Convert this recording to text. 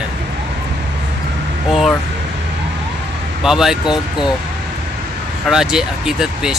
और बाबा कौम को खराज अकीदत पेश।